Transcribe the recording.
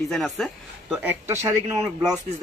Design আছে। তো একটা শাড়ি কিন্তু আমরা ব্লাউজ পিস।